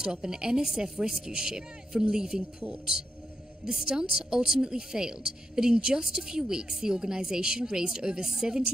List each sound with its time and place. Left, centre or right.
0.0 s a woman's voice: right
3.6 s a woman's voice: right